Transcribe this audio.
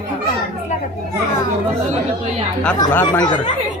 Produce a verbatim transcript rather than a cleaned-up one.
हात हात मागे कर.